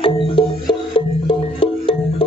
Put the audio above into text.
(no speech)